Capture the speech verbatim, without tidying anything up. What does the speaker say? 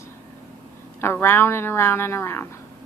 Around and around and around.